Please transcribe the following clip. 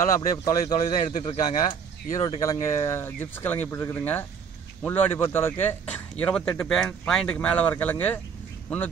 அப்படியே தொலை தொலை தான் எடுத்துகிட்டு இருக்காங்க. ஈரோட்டு கிழங்கு ஜிப்ஸ் கிழங்கு இப்படி இருக்குதுங்க. முள்ளுவாடி பொறுத்தளவுக்கு 28 பாயிண்ட்டுக்கு மேலே வர கிழங்கு.